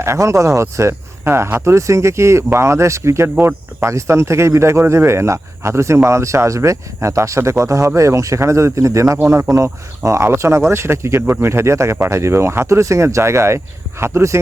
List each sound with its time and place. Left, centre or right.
0.0 s speech: right